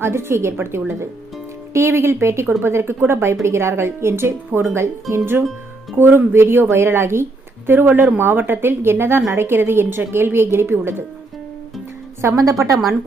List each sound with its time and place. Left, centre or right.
0.0 s a woman's voice: right
12.2 s a woman's voice: right